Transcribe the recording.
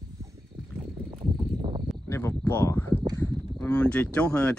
Nej puas pom? Ntses coob heev.